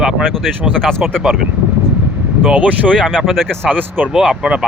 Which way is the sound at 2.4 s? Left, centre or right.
Right.